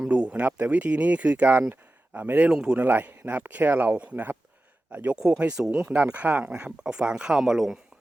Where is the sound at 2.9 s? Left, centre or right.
Right.